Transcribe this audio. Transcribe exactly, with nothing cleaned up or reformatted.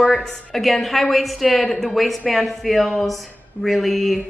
Again, high-waisted, the waistband feels really